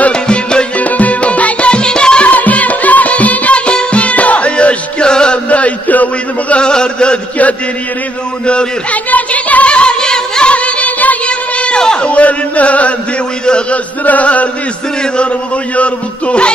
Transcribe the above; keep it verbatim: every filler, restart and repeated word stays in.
يشكى ما يتاوي المغار ذات كادين يريدون ولنا ذي وإذا غسران ذي سري ضرب يربطو.